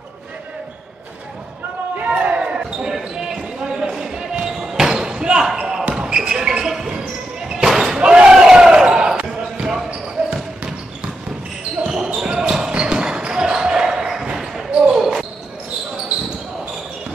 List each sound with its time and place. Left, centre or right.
2.0 s basketball bounce: right
2.4 s basketball bounce: centre
7.6 s slam: centre
8.0 s battle cry: centre
9.3 s basketball bounce: centre
11.8 s basketball bounce: centre